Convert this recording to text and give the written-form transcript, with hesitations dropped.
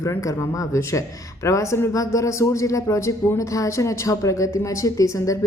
વિવરણ કરવામાં આવ્યું છે. પ્રવાસન વિભાગ દ્વારા 16 જેટલા પ્રોજેક્ટ પૂર્ણ થયા છે અને 6 પ્રગતિમાં છે. તે સંદર્ભે.